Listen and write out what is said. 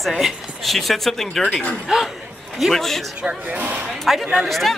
Say? She said something dirty. You wrote it. I didn't understand.